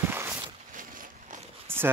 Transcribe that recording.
So.